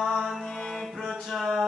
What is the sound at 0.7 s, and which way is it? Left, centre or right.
Music, centre.